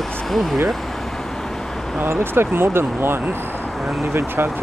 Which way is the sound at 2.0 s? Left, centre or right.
Right.